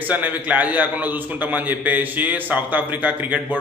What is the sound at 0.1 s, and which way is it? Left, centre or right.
A man's voice, right.